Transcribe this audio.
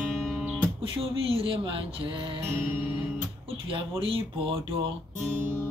Kushubile manje, uthi uyavula ibhodo.